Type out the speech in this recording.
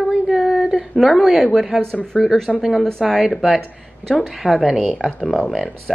Really good. Normally I would have some fruit or something on the side, but I don't have any at the moment.